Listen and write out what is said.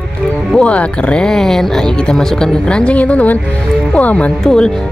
Wah, keren. Ayo kita masukkan ke keranjang ya teman-teman. Wah, mantul.